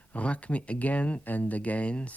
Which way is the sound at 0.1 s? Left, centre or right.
Left.